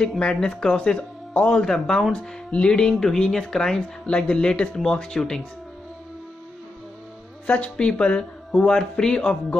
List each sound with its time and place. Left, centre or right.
0.2 s speech: centre
1.6 s speech: centre
7.4 s a woman's voice: left